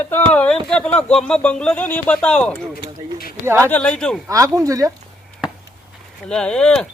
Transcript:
તો એમ કે પેલા ગોમમાં બંગલો છે ને એ બતાવો. એટલે આજે લઈ જવું. આ કોણ છે લ્યા? એટલે એ.